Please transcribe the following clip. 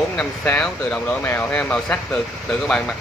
4, 5, 6 tự động đổi màu ha, màu sắc từ các bạn mặc.